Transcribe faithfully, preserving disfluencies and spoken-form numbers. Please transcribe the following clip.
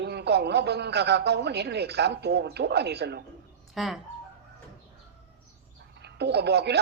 ดึงกล้องมาเบิ่งคักๆเอามันเห็นเลขสามตัวตัวนี่สนุก ค่ะ ปู่ก็บอกอยู่แล้ว